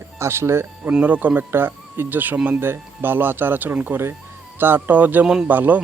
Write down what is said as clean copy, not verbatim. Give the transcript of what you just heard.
আসলে অন্যরকম একটা ইজ্জত সম্মান দেয়, ভালো আচার আচরণ করে। চাটাও যেমন ভালো।